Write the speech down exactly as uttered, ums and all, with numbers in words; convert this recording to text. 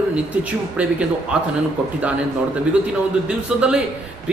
ನಿತ್ಯ ಜೀವ ಪಡೆಯಬೇಕೆಂದು ಆತನನ್ನು ಕೊಟ್ಟಿದ್ದಾನೆ ಅಂತ ನೋಡ್ತೇವೆ. ಇವತ್ತಿನ ಒಂದು ದಿವಸದಲ್ಲಿ.